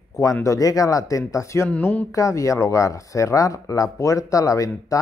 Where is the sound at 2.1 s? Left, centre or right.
Left.